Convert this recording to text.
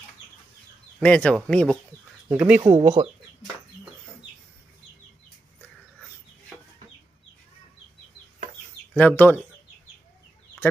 ແມ່ນຊະບໍ່? ມີບໍ່? ມັນກໍມີຄູ່ບໍ່ຄົນ? ເລີ່ມຕົ້ນຈັ